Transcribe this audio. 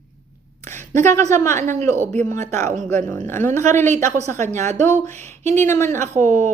Nakakasamaan ng loob yung mga taong ganun. Ano, nakarelate ako sa kanya. Though, hindi naman ako